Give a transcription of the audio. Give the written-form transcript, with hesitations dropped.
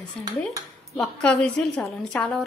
అండి. ఒక్క విజిల్ చాలండి. చాలా.